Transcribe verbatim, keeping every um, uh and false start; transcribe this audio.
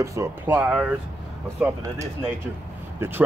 Or pliers or something of this nature to try.